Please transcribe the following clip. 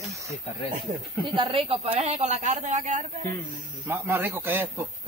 Sí, está rico. Sí, está rico, pues con la carne va a quedar, pero... Más rico que esto.